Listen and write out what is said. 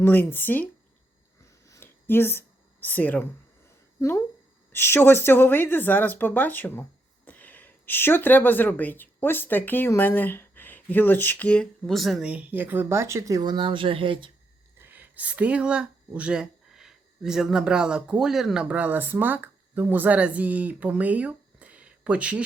Млинці із сиром. Ну, з чого з цього вийде, зараз побачимо. Що треба зробити? Ось такі у мене гілочки бузини. Як ви бачите, вона вже геть стигла, вже набрала колір, набрала смак. Тому зараз її помию, почищу.